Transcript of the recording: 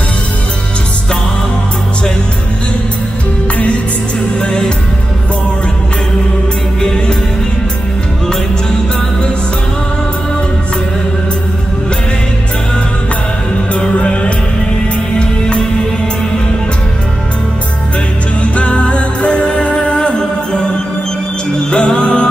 To stop pretending it's too late for a new beginning. Later than the sunset, later than the rain, later than ever to love.